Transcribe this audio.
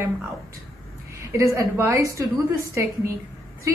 Out. It is advised to do this technique 3